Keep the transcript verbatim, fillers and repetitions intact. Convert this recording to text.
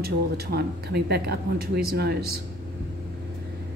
All the time, coming back up onto his nose.